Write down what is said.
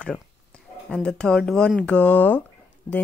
And the third one G, then.